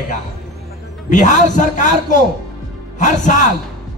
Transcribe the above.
बिहार सरकार को हर साल।